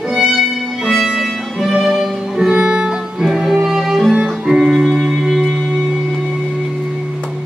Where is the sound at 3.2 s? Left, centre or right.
Centre.